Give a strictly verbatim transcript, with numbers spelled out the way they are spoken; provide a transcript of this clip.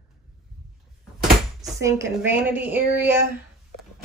Sink and vanity area.